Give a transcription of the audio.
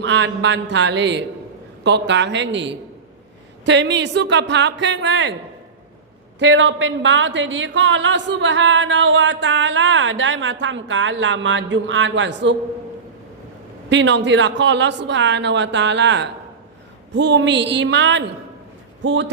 อาตบ้านทะเลเกาะกลางแห่งนี้ ที่มีสุขภาพแข็งแรง ที่เราเป็นบ่าวที่ดีของอัลลอฮฺซุบฮานะฮูวะตะอาลาได้มาทำการละหมาดยุมอาตวันศุกร์ พี่น้องที่รักของอัลลอฮฺซุบฮานะฮูวะตะอาลา ผู้มีอีมาน ผู้